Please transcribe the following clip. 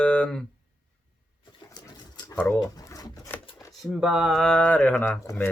바로 신발을 하나 구매.